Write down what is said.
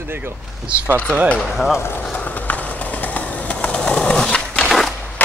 Schwarzenegger, ja.